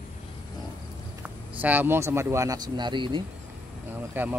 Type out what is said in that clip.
Saya omong sama dua anak seminari ini, mereka mau.